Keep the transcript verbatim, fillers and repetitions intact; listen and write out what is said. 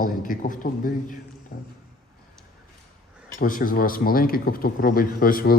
Маленький ковток беріть. Так. Хтось із вас маленький ковток робить, хтось великий.